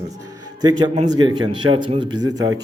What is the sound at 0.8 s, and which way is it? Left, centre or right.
A man's voice, centre.